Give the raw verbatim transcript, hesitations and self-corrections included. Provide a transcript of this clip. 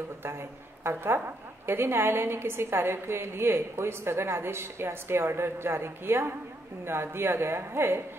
होता है। अर्थात यदि न्यायालय ने किसी कार्य के लिए कोई स्थगन आदेश या स्टे ऑर्डर जारी किया दिया गया है।